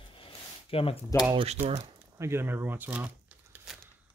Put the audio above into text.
Got them at the dollar store. I get them every once in a while.